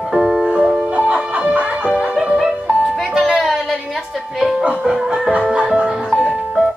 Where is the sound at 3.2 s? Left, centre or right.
Centre.